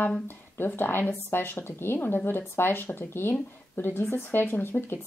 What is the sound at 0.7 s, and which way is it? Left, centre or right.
Speech, left.